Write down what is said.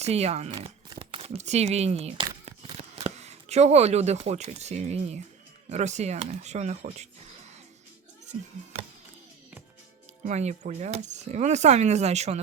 Росіяни в цій війні? Чого люди хочуть в цій війні? Росіяни, що вони хочуть? Маніпуляції. Вони самі не знають, що вони.